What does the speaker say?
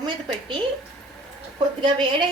మీద పెట్టి కొద్దిగా వేడైన.